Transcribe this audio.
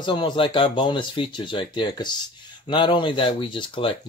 It's almost like our bonus features right there, because not only that we just collect